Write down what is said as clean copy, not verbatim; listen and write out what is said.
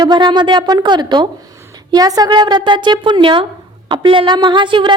वर्षभरामध्ये आपण करतो. या सगळ्या व्रताचे पुण्य आपल्याला महाशिवरात्री.